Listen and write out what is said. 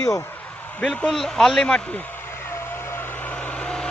हो, बिल्कुल आली माटी।